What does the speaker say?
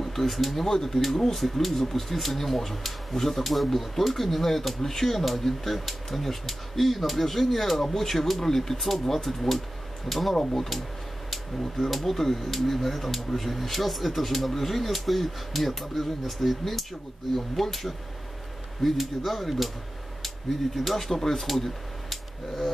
То есть для него это перегруз, и ключ запуститься не может. Уже такое было. Только не на этом ключе, на 1Т, конечно. И напряжение рабочее выбрали 520 вольт. Вот оно работало. Вот, и работали на этом напряжении. Сейчас это же напряжение стоит. Нет, напряжение стоит меньше, вот даем больше. Видите, да, ребята? Видите, да, что происходит?